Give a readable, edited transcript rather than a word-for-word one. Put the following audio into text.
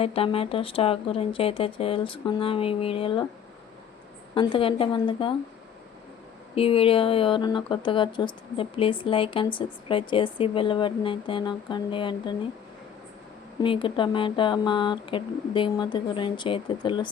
Tomato stock గురించి అయితే తెలుసుకుందాం ఈ వీడియోలో. అంతకంటే ముందుగా ఈ వీడియో ఎవరన్నా కొత్తగా చూస్తుంటే please like and subscribe చేసి బెల్ బటన్ అయితే నొక్కండి. వెంటనే మీకు టమాటా మార్కెట్ దిగుమతి గురించి అయితే తెలుస్తుంది.